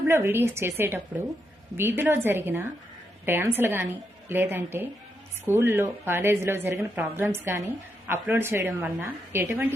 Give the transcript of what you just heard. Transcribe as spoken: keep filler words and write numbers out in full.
యూట్యూబ్లో వీడియోస్ చేసేటప్పుడు వీధిలో జరిగిన డ్యాన్సులు కానీ, లేదంటే స్కూల్లో, కాలేజీలో జరిగిన ప్రోగ్రామ్స్ కానీ అప్లోడ్ చేయడం వలన ఎటువంటి